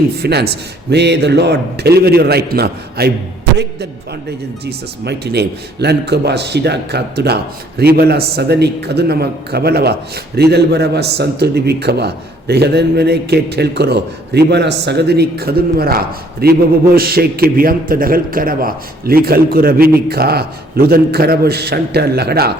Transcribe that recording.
Finance. May the Lord deliver you right now. I break that bondage in Jesus' mighty name. Lankaba Shida Katuda Ribala Sadani Kadunama Kabalava Ridal Baraba Santu Dibikava Rihadanmene Ke Telkoro Ribala Sagadini Kadunmara Ribabo Sheke Bianta Dagal Karaba Likalku Rabinika Ludan Karabo Shanta Lahada.